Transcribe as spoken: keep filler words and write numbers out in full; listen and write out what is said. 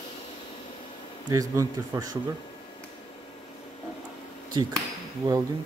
This bunker for sugar. T I G welding.